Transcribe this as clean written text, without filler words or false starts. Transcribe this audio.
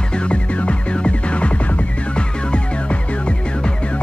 (no speech)